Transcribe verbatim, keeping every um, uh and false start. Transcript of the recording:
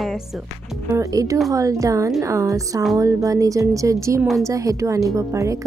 আছোঁ। আৰু এইটো হ'ল দান, চাউল বা নিজৰ নিজৰ যি মন যায় সেইটো আনিব পাৰে।